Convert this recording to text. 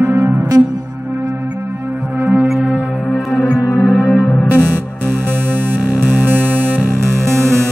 (no speech)